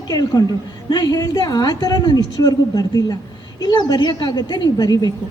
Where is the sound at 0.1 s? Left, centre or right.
Left.